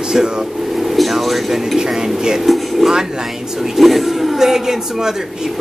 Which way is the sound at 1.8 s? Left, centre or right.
Right.